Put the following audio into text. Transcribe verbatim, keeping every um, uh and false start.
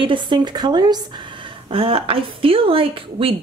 Distinct colors. Uh, I feel like we